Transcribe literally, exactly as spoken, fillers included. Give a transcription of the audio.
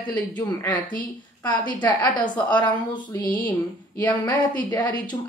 Jum'ati, tidak ada seorang muslim yang mati di hari Jumat.